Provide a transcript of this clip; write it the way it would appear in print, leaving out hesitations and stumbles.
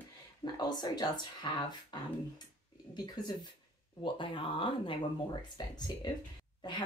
And I also just have, because of what they are and they were more expensive, they have